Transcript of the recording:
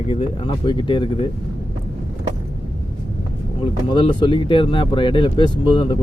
இருக்குது, ஆனால் போய்கிட்டே இருக்குது. உங்களுக்கு முதல்ல சொல்லிக்கிட்டே இருந்தேன், அப்புறம் இடையில பேசும்போது அந்த.